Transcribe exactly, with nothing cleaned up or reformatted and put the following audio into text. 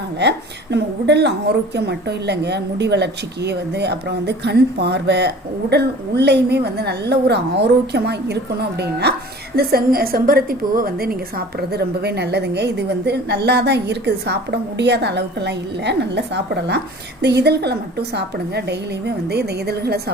நம்ம உடல் ஆரோக்கியம் மட்டும் இல்லைங்க, முடி வளர்ச்சிக்கு வந்து அப்புறம் வந்து கண் பார்வை, உடல் உள்ளேயுமே வந்து நல்ல ஒரு ஆரோக்கியமாக இருக்கணும் அப்படின்னா இந்த செங்க செம்பருத்தி பூவை வந்து நீங்கள் சாப்பிட்றது ரொம்பவே நல்லதுங்க. இது வந்து நல்லா தான் இருக்குது, சாப்பிட முடியாத அளவுக்கெல்லாம் இல்லை, நல்லா சாப்பிடலாம். இந்த இதழ்களை மட்டும் சாப்பிடுங்க. டெய்லியுமே வந்து இந்த இதழ்களை சாப்பிட.